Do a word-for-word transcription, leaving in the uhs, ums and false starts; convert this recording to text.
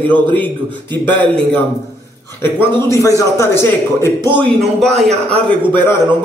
Di Rodrigo, di Bellingham. E quando tu ti fai saltare secco e poi non vai a, a recuperare, non